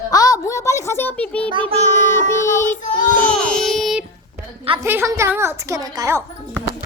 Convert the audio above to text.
아, 뭐야, 빨리 가세요. 삐삐삐삐삐. 앞에 현장은 어떻게 될까요?